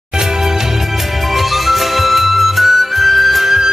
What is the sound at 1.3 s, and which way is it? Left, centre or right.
Music, centre.